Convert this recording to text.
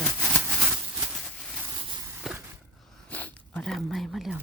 เอาด้ามใหม่มาแล้ว